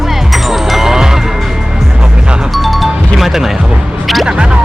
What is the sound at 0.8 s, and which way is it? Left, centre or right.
Music, centre.